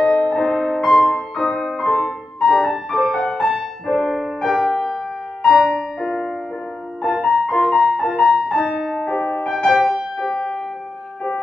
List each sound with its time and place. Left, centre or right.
0.0 s music: centre
0.5 s music: centre
6.0 s music: centre
9.0 s music: centre
10.3 s piano: centre